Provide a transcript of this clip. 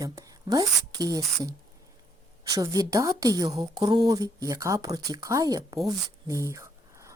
Весь кисень, щоб віддати його крові, яка протікає повз них.